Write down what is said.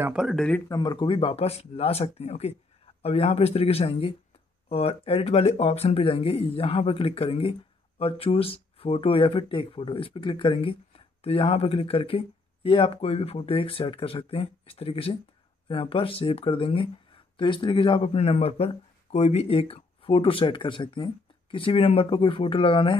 यहाँ पर delete number को भी वापस ला सकते हैं। ओके, अब यहाँ पर इस तरीके से आएंगे और एडिट वाले ऑप्शन पे जाएंगे, यहाँ पर क्लिक करेंगे और चूज़ फोटो या फिर टेक फोटो, इस पर क्लिक करेंगे। तो यहाँ पर क्लिक करके ये आप कोई भी फ़ोटो एक सेट कर सकते हैं इस तरीके से, यहाँ पर सेव कर देंगे। तो इस तरीके से आप अपने नंबर पर कोई भी एक फ़ोटो सेट कर सकते हैं। किसी भी नंबर पर कोई फ़ोटो लगाना है।